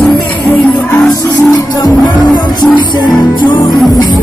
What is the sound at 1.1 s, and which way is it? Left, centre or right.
Music, left.